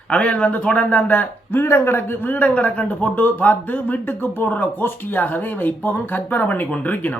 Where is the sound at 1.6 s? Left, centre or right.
Left.